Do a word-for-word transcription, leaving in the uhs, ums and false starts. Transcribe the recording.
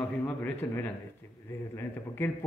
Afirmar, pero estos no eran de este, de este planeta, porque él.